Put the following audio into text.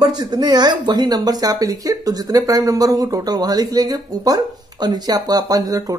जितने आए वही नंबर से आप लिखिए, तो जितने प्राइम नंबर होंगे टोटल वहां लिख लेंगे ऊपर, और नीचे आपका 5 टोटल।